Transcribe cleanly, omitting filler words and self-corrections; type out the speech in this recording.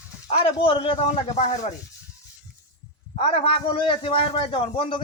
আরে বোর হলে তখন লাগে বাহের বাড়ি। আরে পাগল হয়েছে বাহের বাড়ি যখন বন্ধ।